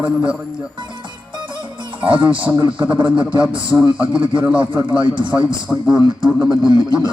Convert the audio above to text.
ആവേശങ്ങൾ കഥ പറഞ്ഞ ക്യാപ്സൂൾ അഖില Kerala flood light fives football ടൂർണമെന്റിൽ ഇന്ന്.